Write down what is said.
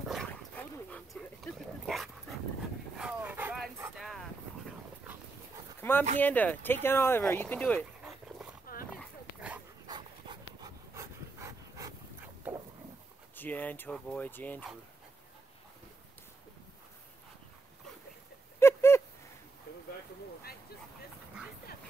Totally into it. Oh, fun stuff. Come on, Panda. Take down Oliver. You can do it. Oh, I'm gonna tell Charlie. Gentle boy, gentle. Coming back for more. I just missed that.